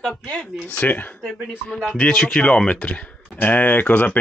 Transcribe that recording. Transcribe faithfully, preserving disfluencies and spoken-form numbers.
A piedi? Sì. Stai benissimo andare dieci chilometri. Eh, cosa